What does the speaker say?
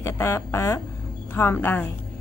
កត្តាបាធំដែរ។